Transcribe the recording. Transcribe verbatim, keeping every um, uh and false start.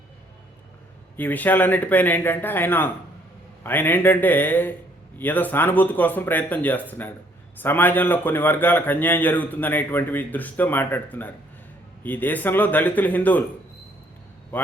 ఈ విషయాలన్నిటిపైన ఏంటంటే ఆయన ఆయన ఏంటంటే ఏదో సానుభూతి కోసం ప్రయత్నం చేస్తున్నాడు. సమాజంలో కొన్ని వర్గాలకు అన్యాయం జరుగుతుందనేటువంటి దృష్టితో మాట్లాడుతున్నారు. ఈ దేశంలో దళితులు హిందువులు.